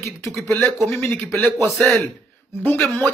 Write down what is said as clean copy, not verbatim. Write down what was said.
Tukipelekwa, mimi nikipelekwa cell, mbunge mmoja.